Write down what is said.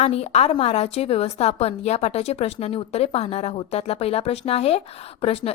आणि आरमाराचे व्यवस्थापन या पाठाचे प्रश्न आणि उत्तरे पाहणार आहोत. त्यातला पहिला प्रश्न आहे, प्रश्न.